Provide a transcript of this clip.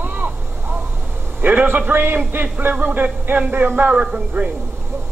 It is a dream deeply rooted in the American dream.